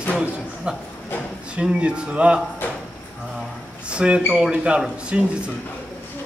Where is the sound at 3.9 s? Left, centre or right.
Centre.